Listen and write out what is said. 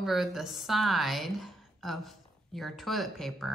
Over the side of your toilet paper.